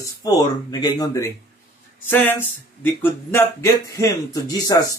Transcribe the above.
4, nagaingon diri. Since they could not get him to Jesus.